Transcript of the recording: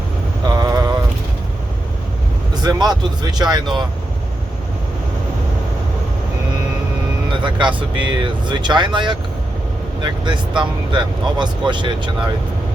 Зима тут, звичайно, не така собі звичайна, як десь там, де Нова Скошія, чи навіть.